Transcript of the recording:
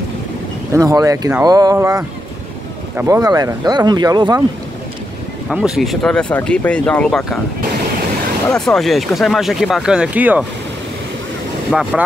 Dando um rolê aqui na orla. Tá bom, galera? Galera, vamos de alô, vamos? Vamos sim, deixa eu atravessar aqui pra gente dar uma alô bacana. Olha só, gente, com essa imagem aqui bacana aqui, ó. Da praia.